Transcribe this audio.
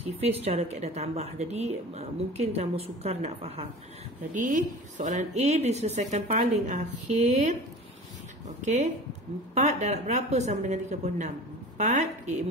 Sifir secara kaedah tambah. Jadi mungkin kamu sukar nak faham. Jadi soalan A diselesaikan paling akhir. Okey, 4 darab berapa sama dengan 36? 4.